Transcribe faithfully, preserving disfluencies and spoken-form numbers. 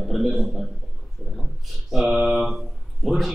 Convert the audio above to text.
Примерно так. А, Против.